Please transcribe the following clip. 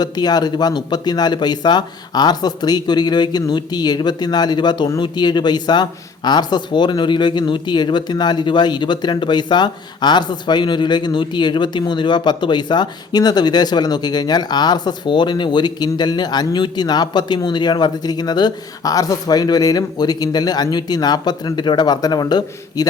26 രൂപ 34 പൈസ. RSS 3ക്ക് ഒരു കിലോയ്ക്ക് 174 രൂപ 97 പൈസ. RSS 4-ന് ഒരു കിലോയ്ക്ക് 174 രൂപ 22 പൈസ. RSS 5-ന് ഒരു കിലോയ്ക്ക് 173 രൂപ 10 പൈസ. ഇന്നത്തെ വിദേശ വില നോക്കിക്കഴിഞ്ഞാൽ RSS 4-ന് ഒരു കിൻഡലിന് 543 രൂപയാണ് വർദ്ധിച്ചിരിക്കുന്നത്. RSS 5-ന്റെ വിലയിലും ഒരു കിൻഡലിന് 542 രൂപയുടെ വർധനവുണ്ട്. ഇത്.